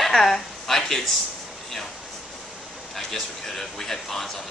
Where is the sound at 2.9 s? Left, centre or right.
Centre.